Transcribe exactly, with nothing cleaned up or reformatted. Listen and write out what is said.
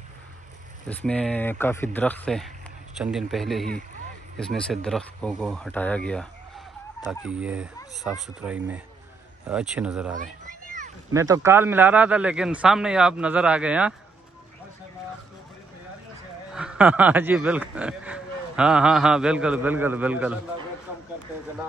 इसमें काफ़ी दरख्त है, चंद दिन पहले ही इसमें से दरख्तों को हटाया गया ताकि ये साफ़ सुथराई में अच्छे नज़र आ रहे हैं। मैं तो काल मिला रहा था लेकिन सामने ही आप नज़र आ गए हैं। हाँ जी बिल्कुल, हाँ हाँ हाँ बिल्कुल बिल्कुल बिल्कुल।